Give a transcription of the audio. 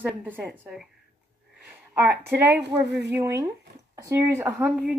7%, so. Alright, today we're reviewing series 100.